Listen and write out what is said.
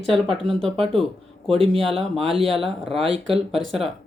జగిత్యాల పట్టణంతో పాటు కొడిమ్యాల, మాల్యాల, రాయికల్ పరిసర